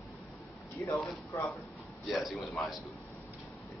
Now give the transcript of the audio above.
Do you know him, Crawford? Yes, he went to my high school.